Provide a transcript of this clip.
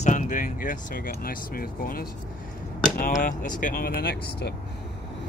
Sanding, yes, so we've got nice smooth corners. Now let's get on with the next step.